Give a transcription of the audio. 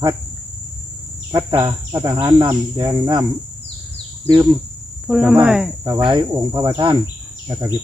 ภัตตาหาร น้ำแดง น้ำดื่ม ผลไม้ ถวายองค์พระประธาน แล้วก็สิ